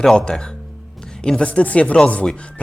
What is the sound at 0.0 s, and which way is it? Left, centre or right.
Speech, centre.